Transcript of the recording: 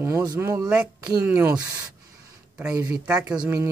Os molequinhos, para evitar que os meninos.